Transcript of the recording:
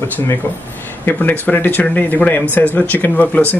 వచ్చింది మీకు. ఇప్పుడు నెక్స్ట్ వెరైటీ చూడండి. ఇది కూడా ఎం సైజ్ లో చికెన్ వర్క్ లో వస్తుంది.